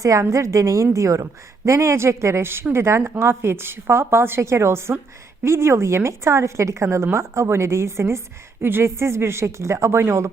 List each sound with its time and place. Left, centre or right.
0.0 s a woman's voice: right
1.6 s a woman's voice: right
6.9 s a woman's voice: right